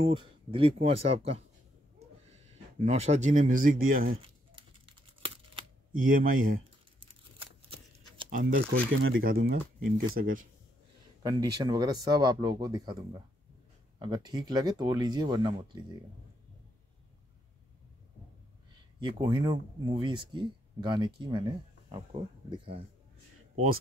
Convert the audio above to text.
दिलीप कुमार साहब का, नौशाद जी ने म्यूज़िक दिया है, EMI है। अंदर खोल के मैं दिखा दूंगा, इनके अगर कंडीशन वगैरह सब आप लोगों को दिखा दूंगा। अगर ठीक लगे तो वो लीजिए, वरना मत लीजिएगा। ये कोहिनूर मूवी इसकी गाने की मैंने आपको दिखाया है। पॉज।